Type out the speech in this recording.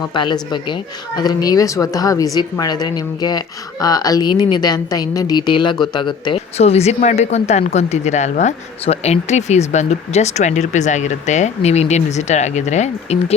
Palace ಬಗ್ಗೆ. ಆದರೆ ನೀವೇ ಸ್ವತಃ ವಿಸಿಟ್ ಮಾಡಿದ್ರೆ ನಿಮಗೆ ಅಲ್ಲಿ ಏನೇನಿದೆ ಅಂತ ಇನ್ನೂ ಡೀಟೇಲಾಗಿ ಗೊತ್ತಾಗುತ್ತೆ. ಸೊ ವಿಸಿಟ್ ಮಾಡಬೇಕು ಅಂತ ಅನ್ಕೊತಿದ್ದೀರಾ ಅಲ್ವಾ? So entry fees ಬಂದು ಜಸ್ಟ್ 20 ರುಪೀಸ್ ಆಗಿರುತ್ತೆ ನೀವು ಇಂಡಿಯನ್ ವಿಸಿಟರ್ ಆಗಿದ್ರೆ. ಇನ್.